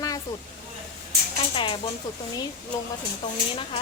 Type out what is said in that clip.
หน้าสุด ตั้งแต่บนสุดตรงนี้ลงมาถึงตรงนี้นะคะ